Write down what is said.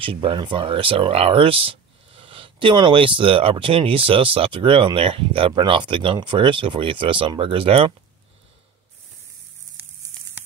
Should burn for several hours. Didn't want to waste the opportunity, so slap the grill in there. Gotta burn off the gunk first before you throw some burgers down.